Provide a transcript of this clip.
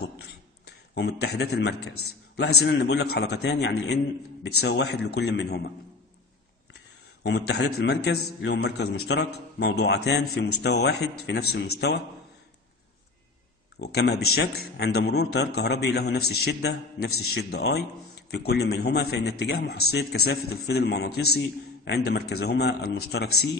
قطر ومتحدات المركز. لاحظ هنا ان بيقول لك حلقتان، يعني ال N بتساوي واحد لكل منهما. ومتحدات المركز لهم مركز مشترك، موضوعتان في مستوى واحد في نفس المستوى، وكما بالشكل عند مرور تيار كهربي له نفس الشدة I في كل منهما، فإن اتجاه محصلة كثافة الفيض المغناطيسي عند مركزهما المشترك C.